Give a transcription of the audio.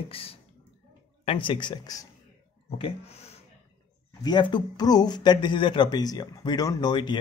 X and 6x. Okay, we have to prove that this is a trapezium. We don't know it yet.